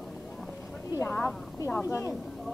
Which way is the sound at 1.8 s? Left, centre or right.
Left.